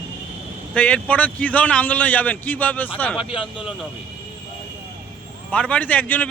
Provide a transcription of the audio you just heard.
তো এরপরে কি ধরনের আন্দোলনে যাবেন, কি ব্যবস্থা? ফাটাফাটি আন্দোলন হবে। বারবারই তো একজনের।